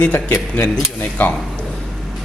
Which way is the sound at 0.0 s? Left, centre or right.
Left.